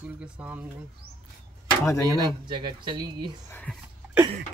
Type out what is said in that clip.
School के सामने। आ जाएंगे ना। जगह चली गई।